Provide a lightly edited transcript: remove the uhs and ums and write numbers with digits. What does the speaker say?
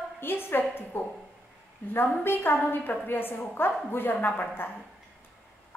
इस व्यक्ति को लंबी कानूनी प्रक्रिया से होकर गुजरना पड़ता है।